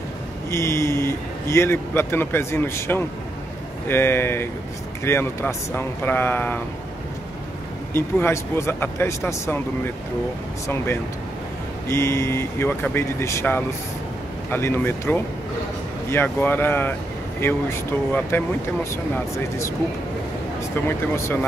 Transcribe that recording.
E ele batendo o pezinho no chão, criando tração para empurrar a esposa até a estação do metrô São Bento. E eu acabei de deixá-los ali no metrô e agora eu estou até muito emocionado, vocês desculpem, estou muito emocionado.